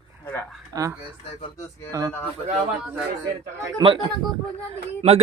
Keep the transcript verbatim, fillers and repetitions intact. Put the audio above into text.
Wala. Ah. Kaya Sniper Dos, kaya Ah. na nakapasyal dito sa atin. Mag- Ang ganda ng GoPro niya, liit. Mag